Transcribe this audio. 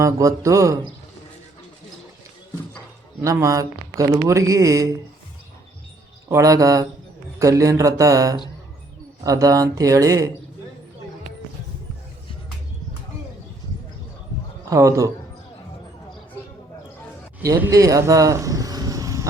ಗೊತ್ತು, ನಮ್ಮ ಕಲಬುರ್ಗಿ ಒಳಗೆ ಕಲ್ಲಿನ ರಥ ಅದ ಅಂಥೇಳಿ. ಹೌದು, ಎಲ್ಲಿ ಅದ?